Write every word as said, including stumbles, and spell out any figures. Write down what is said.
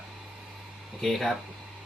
โอเคครับ